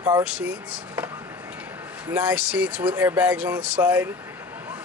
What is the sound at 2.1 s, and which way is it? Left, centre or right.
Speech, centre.